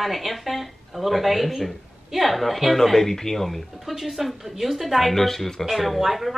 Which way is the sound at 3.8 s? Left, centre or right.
Centre.